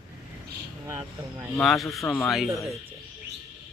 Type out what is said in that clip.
মা তো মা। মা সবসময় মাই হয়। হয়েছে।